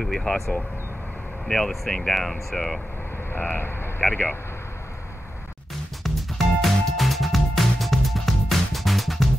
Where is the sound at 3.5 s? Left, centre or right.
Left.